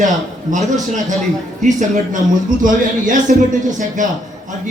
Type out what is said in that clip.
मार्गदर्शनाखाली ही संघटना मजबूत व्हावी आणि या संघटनेच्या शाखा.